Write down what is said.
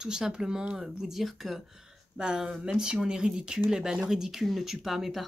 Tout simplement vous dire que même si on est ridicule, eh ben, le ridicule ne tue pas, mais par